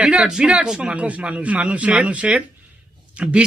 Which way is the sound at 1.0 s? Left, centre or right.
Right.